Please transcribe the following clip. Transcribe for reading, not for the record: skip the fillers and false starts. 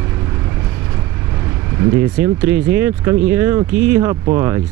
Descendo 300, caminhão aqui, rapaz.